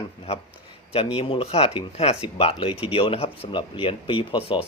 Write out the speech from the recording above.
นะครับ จะมีมูลค่าถึง 50 บาทเลยทีเดียวนะครับสำหรับเหรียญปีพศ.